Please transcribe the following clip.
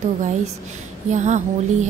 तो गाइस यहाँ होली।